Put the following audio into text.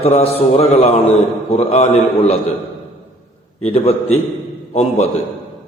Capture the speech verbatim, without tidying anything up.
എത്ര സൂറകളാണ് ഖുർആനിൽ ഉള്ളത്? ഇരുപത്തി ഒമ്പത്.